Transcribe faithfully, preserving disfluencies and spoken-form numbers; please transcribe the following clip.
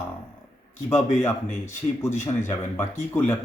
কিভাবে আপনি সেই পজিশনে যাবেন বা কী করলে আপনি।